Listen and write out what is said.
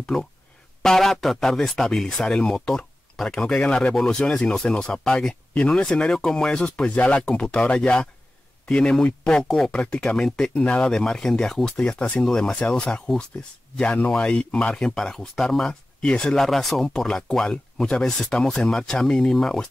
Para tratar de estabilizar el motor, para que no caigan las revoluciones y no se nos apague. Y en un escenario como esos, pues ya la computadora ya tiene muy poco o prácticamente nada de margen de ajuste, ya está haciendo demasiados ajustes, ya no hay margen para ajustar más. Y esa es la razón por la cual muchas veces estamos en marcha mínima o